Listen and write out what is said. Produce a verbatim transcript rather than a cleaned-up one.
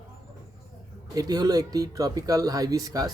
এটি হলো একটি ট্রপিক্যাল হাইবিস্কাস।